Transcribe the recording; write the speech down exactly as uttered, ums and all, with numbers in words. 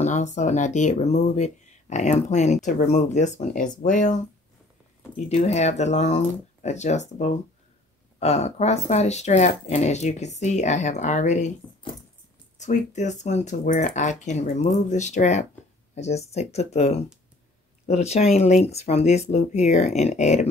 Also, and I did remove it. I am planning to remove this one as well. You do have the long adjustable uh, crossbody strap, and as you can see, I have already tweaked this one to where I can remove the strap. I just take, took the little chain links from this loop here and added